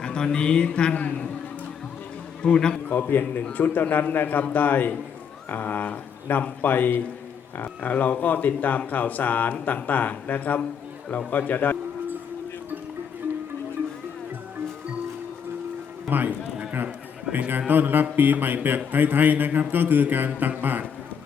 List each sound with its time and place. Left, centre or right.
0.0 s speech: centre
2.4 s a man's voice: centre
3.1 s speech: left
16.0 s music: right
17.7 s a man's voice: right